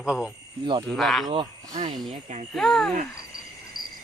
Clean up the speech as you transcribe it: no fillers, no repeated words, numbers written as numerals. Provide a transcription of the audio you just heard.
ครับผม หลอดอยู่หลอดอยู่ไอ้เมียกลางเตียงเนี่ย